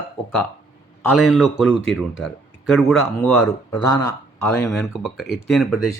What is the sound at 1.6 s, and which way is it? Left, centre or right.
Speech, left.